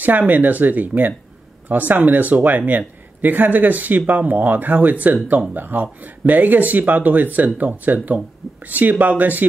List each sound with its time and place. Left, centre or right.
0.0 s speech: right